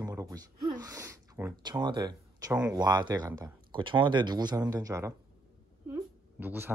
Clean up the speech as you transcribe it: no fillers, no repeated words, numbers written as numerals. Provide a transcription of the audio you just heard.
말하고 있어. 오늘 청와대 간다. 그 청와대 누구 사는 데인 줄 알아? 응? 누구 사는?